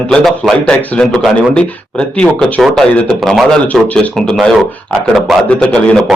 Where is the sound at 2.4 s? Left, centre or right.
Centre.